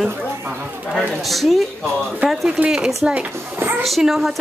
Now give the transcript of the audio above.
She practically is like, she know how to.